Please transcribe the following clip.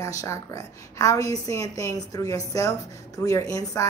Chakra. How are you seeing things through yourself, through your insight?